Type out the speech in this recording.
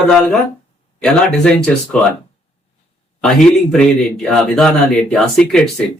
గా ఎలా డిజైన్ చేసుకోవాలి, ఆ హీలింగ్ ప్రేయర్ ఏంటి, ఆ విధానాలు ఏంటి, ఆ సీక్రెట్స్ ఏంటి.